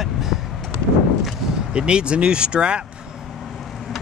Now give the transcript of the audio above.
It needs a new strap.